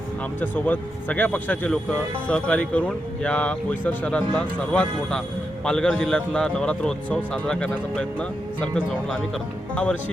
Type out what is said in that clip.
आमच्यासोबत सगळ्या पक्षाचे लोक सहकार्य करून या बोईसर शहरातला सर्वात मोठा पालघर जिल्ह्यातला नवरात्रोत्सव साजरा करण्याचा प्रयत्न सर्कस ग्राउंडला आम्ही करतो. यावर्षी.